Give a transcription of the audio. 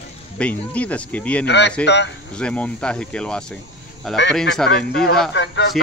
Vendidas que vienen a hacer remontaje que lo hacen. A la prensa vendida.